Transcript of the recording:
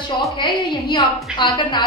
शौक है या यहीं आप आकर नाच?